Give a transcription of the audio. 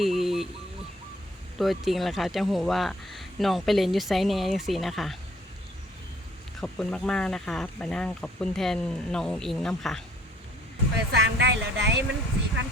ตัวจริงแล้วค่ะจะหูว่าน้องไปเล่นอยู่ไซแหน่จังซี่นะคะ ขอบคุณมากๆนะคะป้านางขอบคุณแทนน้องอุ๋งอิงน้ำค่ะ ไปสร้างได้แล้วได้มัน4,000